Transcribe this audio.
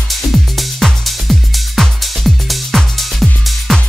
(no speech)